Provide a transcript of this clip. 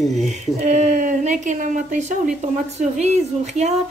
هنا كاينه مطيشه و les tomates cerises والخيار.